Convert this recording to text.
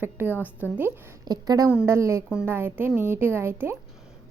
పర్ఫెక్ట్గా వస్తుంది. ఎక్కడ ఉండలు లేకుండా అయితే నీట్గా అయితే.